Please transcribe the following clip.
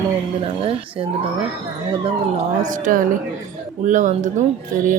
வந்து நாங்கள் சேர்ந்துட்டோங்க. நாங்கள் தாங்க லாஸ்ட்டாக உள்ளே வந்ததும் பெரிய.